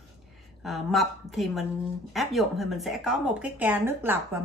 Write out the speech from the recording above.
Mập thì mình áp dụng thì mình sẽ có một cái ca nước lọc và.